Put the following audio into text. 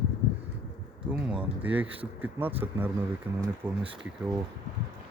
Туман. Я їх штук 15, мабуть, викинув, не пам'ятаю скільки. О.